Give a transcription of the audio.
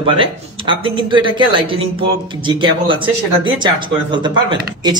পারে। আপনি কিন্তু এটাকে লাইটনিং যে কেবল আছে সেটা দিয়ে চার্জ করে ফেলতে পারবেন।